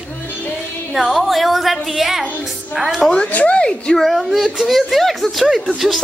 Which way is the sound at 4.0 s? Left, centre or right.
Centre.